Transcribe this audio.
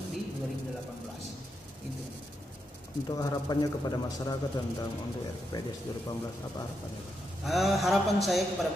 Di 2018 itu. Untuk harapannya kepada masyarakat tentang untuk RKPDes 2018, apa harapannya, Pak? Harapan saya kepada